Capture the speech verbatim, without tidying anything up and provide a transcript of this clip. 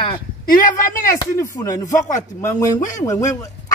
Ile vamene sinifuna nifakwati mangwengwe ngwengwe.